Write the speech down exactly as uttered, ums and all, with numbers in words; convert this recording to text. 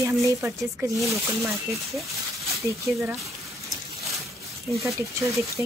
हमने ये परचेज़ करी है लोकल मार्केट से। देखिए ज़रा इनका टेक्सचर देखते हैं।